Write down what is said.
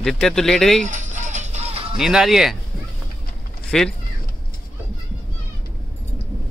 दित्या तू लेट गई, नींद आ रही है फिर?